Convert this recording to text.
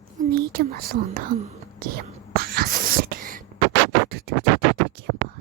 วันนี้จะมาสอนทำ game pass เกมพาส.